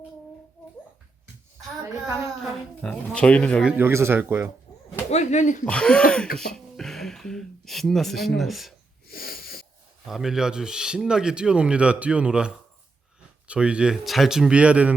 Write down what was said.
아, 저희는 여기서 잘 거예요. Ой, Лёня. 신났어, 신났어. 아멜리 아주 신나게 뛰어놉니다. 뛰어놀아. 저희 이제 잘 준비해야 되는.